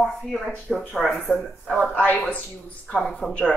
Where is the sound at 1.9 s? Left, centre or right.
Left.